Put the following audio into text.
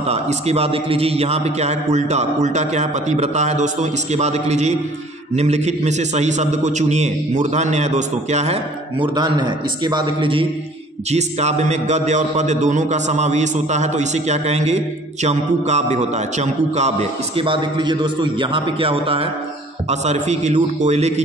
इसके बाद देख लीजिए यहाँ पे क्या है? कुल्टा। कुल्टा क्या है? पतिव्रता है दोस्तों। इसके बाद देख लीजिए निम्नलिखित में से सही शब्द को चुनिए। मूर्धन्य है दोस्तों, क्या है? मूर्धन्य है। इसके बाद देख लीजिए जिस काव्य में गद्य और पद्य दोनों का समावेश होता है तो इसे क्या कहेंगे? चंपू काव्य होता है, चंपू काव्य। इसके बाद देख लीजिए दोस्तों यहाँ पे क्या होता है? असरफी की लूट, कोयले की।